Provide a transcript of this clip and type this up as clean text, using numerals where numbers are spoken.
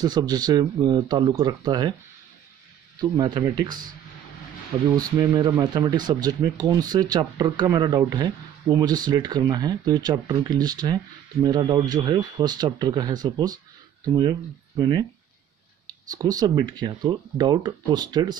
से सब्जेक्ट से ताल्लुक़ रखता है, तो मैथमेटिक्स। अभी उसमें मेरा मैथमेटिक्स सब्जेक्ट में कौन से चैप्टर का मेरा डाउट है वो मुझे सिलेक्ट करना है। तो ये चैप्टर की लिस्ट है, तो मेरा डाउट जो है फर्स्ट चैप्टर का है सपोज, तो मैंने इसको सबमिट किया तो डाउट पोस्टेड।